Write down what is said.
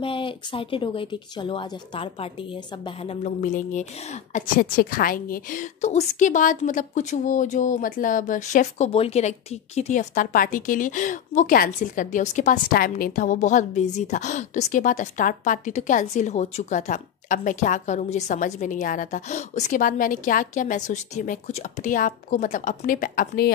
मैं एक्साइटेड हो गई थी कि चलो आज इफ्तार पार्टी है, सब बहन हम लोग मिलेंगे, अच्छे अच्छे खाएंगे। तो उसके बाद मतलब कुछ वो जो मतलब शेफ़ को बोल के रखी थी इफ्तार पार्टी के लिए, वो कैंसिल कर दिया। उसके पास टाइम नहीं था, वो बहुत बिज़ी था। तो उसके बाद इफ्तार पार्टी तो कैंसिल हो चुका था। अब मैं क्या करूँ, मुझे समझ में नहीं आ रहा था। उसके बाद मैंने क्या किया, मैं सोचती हूँ मैं कुछ अपने आप को मतलब अपने।